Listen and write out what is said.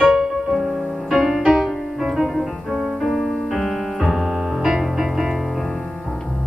(no speech)